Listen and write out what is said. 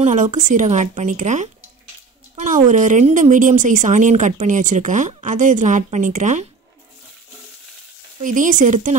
அளவுக்கு சீரகம் ஆட் பண்ணிக்கிறேன். இப்போ நான் ஒரு 2 medium size onion cut பண்ணி வச்சுருக்கேன், அதை இதில் ஆட் பண்ணிக்கிறேன். இப்போ இதையும் சேர்த்து